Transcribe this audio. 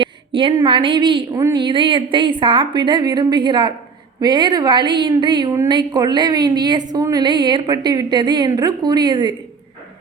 என் மனைவி உன் இதயத்தை சாப்பிட விரும்புகிறாள். வேறு வழியின்றி உன்னைக் கொல்ல வேண்டிய சூழ்நிலை ஏற்பட்டுவிட்டது என்று கூறியது.